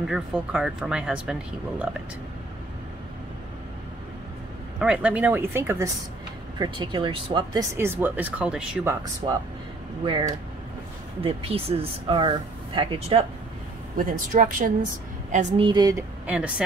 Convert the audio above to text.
Wonderful card for my husband. He will love it. All right, let me know what you think of this particular swap. This is what is called a shoebox swap, where the pieces are packaged up with instructions as needed and a